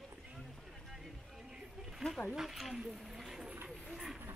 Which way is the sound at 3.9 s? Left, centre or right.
Centre.